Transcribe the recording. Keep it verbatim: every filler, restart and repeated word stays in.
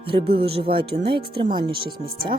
Гриби виживають у найекстремальніших місцях.